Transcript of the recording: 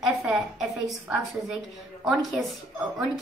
Efe, Efe Yusuf Aksözek, 12.